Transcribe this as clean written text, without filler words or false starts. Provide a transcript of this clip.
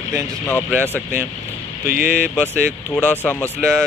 हैं जिसमें आप रह सकते हैं। तो ये बस एक थोड़ा सा मसला है।